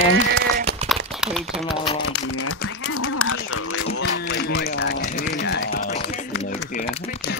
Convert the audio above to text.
Absolutely lovely voice acting. Like you.